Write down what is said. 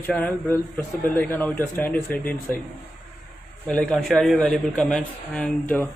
Channel, press the bell icon. Now it stand is ready inside. Bell icon, share your valuable comments and.